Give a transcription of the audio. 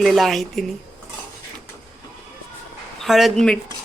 आहे तिने. हळद मीठ.